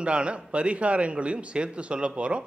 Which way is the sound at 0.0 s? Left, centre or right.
Right.